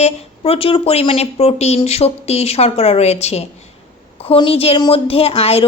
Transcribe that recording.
প্রচুর পরিমাণে প্রোটিন, শক্তি, শর্করা রয়েছে। খনিজের মধ্যে আয়রন।